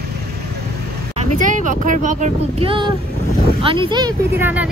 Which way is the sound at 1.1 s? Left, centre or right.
Right.